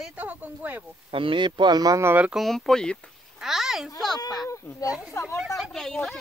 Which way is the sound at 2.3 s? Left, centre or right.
Centre.